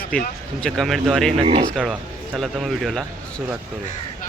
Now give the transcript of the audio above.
असतील तुमच्या कमेंटद्वारे नक्कीच कळवा. चला तर मग व्हिडिओला सुरुवात करूया.